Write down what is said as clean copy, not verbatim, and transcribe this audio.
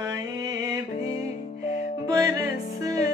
भी बरस।